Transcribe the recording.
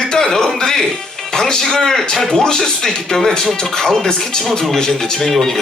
일단 여러분들이 방식을 잘 모르실 수도 있기 때문에 지금 저 가운데 스케치북 들고 계신 이제 진행요원이.